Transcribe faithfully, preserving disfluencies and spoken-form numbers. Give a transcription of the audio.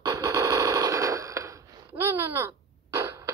No, no, no.